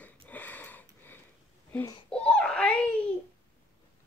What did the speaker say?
Why?